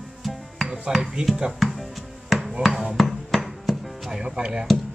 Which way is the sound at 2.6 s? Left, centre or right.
Centre.